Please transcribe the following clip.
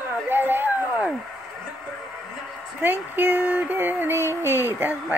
There they are. Thank you, Danny. That's my